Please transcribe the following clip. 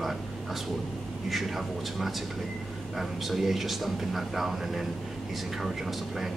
Like, that's what you should have automatically. So yeah, he's just stamping that down, and then he's encouraging us to play. And